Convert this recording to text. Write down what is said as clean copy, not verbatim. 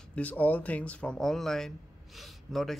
These all things from online, not.